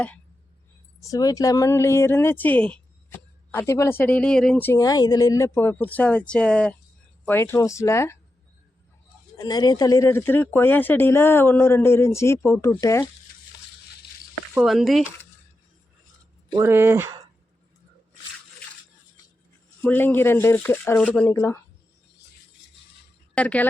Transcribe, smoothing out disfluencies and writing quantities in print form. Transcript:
Sweet லெமன்லேயும் இருந்துச்சு, அத்திப்பழ செடியிலையும் இருந்துச்சுங்க. இதில் இல்லை. இப்போ புதுசாக வச்ச ஒயிட் ரோஸில் நிறைய தளிர் எடுத்துட்டு, கொய்யா செடியில் ஒன்று ரெண்டு இருந்துச்சு, போட்டு விட்டேன். இப்போ வந்து ஒரு முள்ளங்கி ரெண்டு இருக்குது, அறுவடை பண்ணிக்கலாம். கிழ.